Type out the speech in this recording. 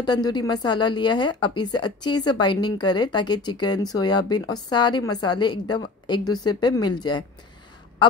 तंदूरी मसाला लिया है। अब इसे अच्छे से बाइंडिंग करें ताकि चिकन, सोयाबीन और सारे मसाले एकदम एक दूसरे पे मिल जाए। अब।